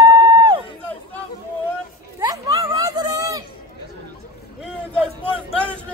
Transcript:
That's my resident. He is a sports management.